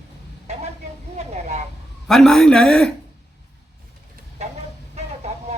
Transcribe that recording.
ประมาณเที่ยงคืนนี่ล่ะ ฝันมาจั่งใด ฝันว่าโทรศัพท์ม